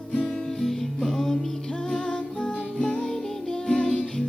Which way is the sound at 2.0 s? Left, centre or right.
Left.